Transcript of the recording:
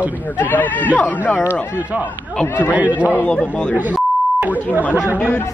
No. To a child. To raise a role of a mother. Is this 1400, dude?